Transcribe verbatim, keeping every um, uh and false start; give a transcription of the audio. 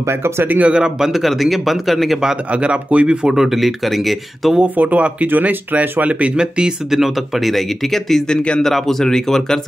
Backup setting अगर आप बंद कर देंगे, बंद करने के बाद अगर आप कोई भी फोटो डिलीट करेंगे तो वो फोटो आपकी जो है ना इस ट्रैश वाले पेज में तीस दिनों तक पड़ी रहेगी, ठीक है। तीस दिन के अंदर आप उसे रिकवर कर